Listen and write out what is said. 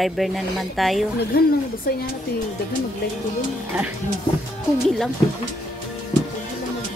Driver na naman tayo. Daghan lang basta niya natin daghan mag-like ko. Kugi lang, kugi. Kugi lang.